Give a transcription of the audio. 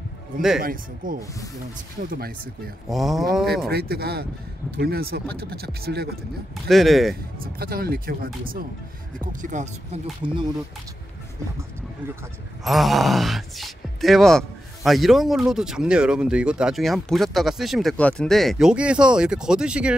웜도 많이 쓰고 이런 spinner도 많이 쓰고요. 와. 앞에 blade가 돌면서 반짝반짝 빛을 내거든요. 네네. 그래서 파장을 일으켜가지고서 이 꺽지가 순간적으로 본능으로 공격하죠. 아, 대박. 아, 이런 걸로도 잡네요, 여러분들. 이것도 나중에 한번 보셨다가 쓰시면 될 것 같은데, 여기에서 이렇게 거드시길.